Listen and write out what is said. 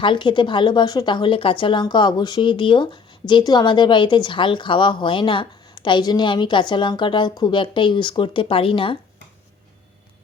ঝাল খেতে ভালোবাসো তাহলে কাঁচা লঙ্কা অবশ্যই দিও। যেহেতু আমাদের বাড়িতে ঝাল খাওয়া হয় না, তাই জন্যে আমি কাঁচা লঙ্কাটা খুব একটা ইউজ করতে পারি না।